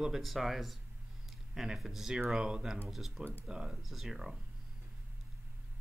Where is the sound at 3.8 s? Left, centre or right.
Centre.